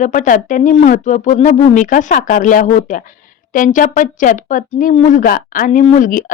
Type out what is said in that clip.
चित्रपटात त्यांनी महत्त्वपूर्ण भूमिका साकारल्या होत्या. त्यांच्या पश्चात पत्नी, मुलगा आणि मुलगी.